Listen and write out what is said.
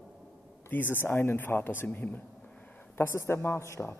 Dieses einen Vaters im Himmel. Das ist der Maßstab.